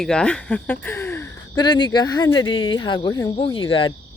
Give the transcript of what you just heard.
그러니까 하늘이하고 행복이가.